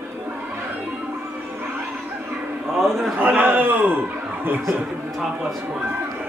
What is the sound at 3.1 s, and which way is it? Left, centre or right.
Speech, right.